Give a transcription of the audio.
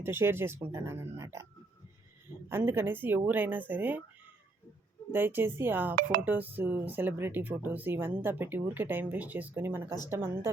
మీతో షేర్ చేసుకుంటున్నాను అనమాట. అందుకనేసి ఎవరైనా సరే దయచేసి ఆ photos, celebrity photos ఇవంతా పెట్టి ఊరికే టైం వేస్ట్ చేసుకొని మన కష్టం అంతా.